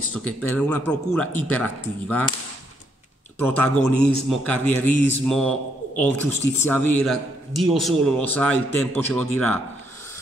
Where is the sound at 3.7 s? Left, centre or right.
Left.